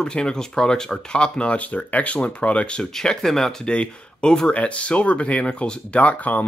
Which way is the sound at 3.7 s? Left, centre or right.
Centre.